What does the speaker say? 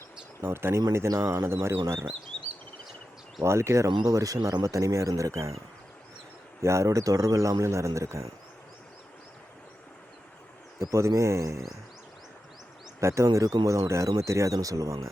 நான் ஒரு தனி மனிதனாக ஆனது மாதிரி உணர்றேன். வாழ்க்கையில் ரொம்ப வருஷம் நான் ரொம்ப தனிமையாக இருந்திருக்கேன். யாரோட தொடர்பு இல்லாமலும் நான் இருந்திருக்கேன். எப்போதுமே பெற்றவங்க இருக்கும்போது அவங்களுடைய அருமை தெரியாதுன்னு சொல்லுவாங்க.